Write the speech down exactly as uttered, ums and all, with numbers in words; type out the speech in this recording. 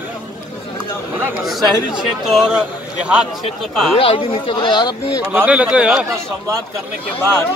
शहरी क्षेत्र और देहात क्षेत्र का आईडी नीचे करो यार अपनी। लगे लगे यार। संवाद करने के बाद।